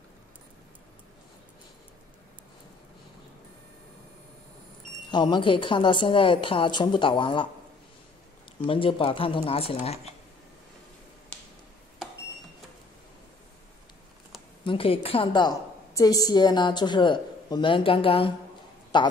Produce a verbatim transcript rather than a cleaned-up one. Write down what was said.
好，我们可以看到现在它全部打完了，我们就把探头拿起来。我们可以看到这些呢，就是我们刚刚打。